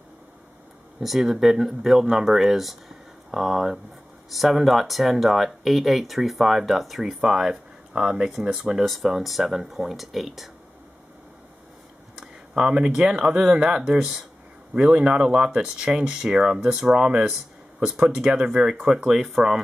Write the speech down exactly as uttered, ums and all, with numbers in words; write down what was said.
You can see the build number is uh, seven dot ten dot eight eight three five dot three five, uh, making this Windows Phone seven point eight. Um, and again, other than that, there's really not a lot that's changed here. Um, this ROM is was put together very quickly from